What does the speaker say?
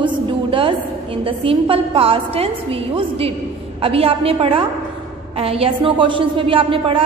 Use do does. In the simple past tense we use did. अभी आपने पढ़ा, yes no questions में भी आपने पढ़ा।